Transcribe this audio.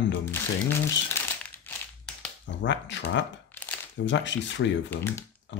Random things. A rat trap. There was actually three of them, and